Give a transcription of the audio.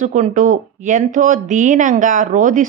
ఎంతో దీనంగా.